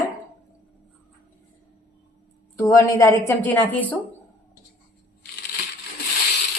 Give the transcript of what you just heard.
તુવરની દાળ 1 ચમચી નાખીશું.